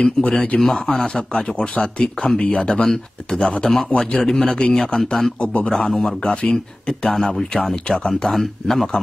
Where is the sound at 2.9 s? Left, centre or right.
Centre.